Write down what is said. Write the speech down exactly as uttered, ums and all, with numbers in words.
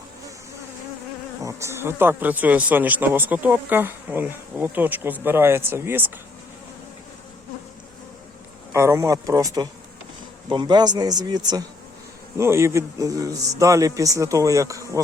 От. Отак працює сонячна воскотопка. Вон в лоточку збирається віск. Аромат просто бомбезний звідси. Ну і від, далі, після того, як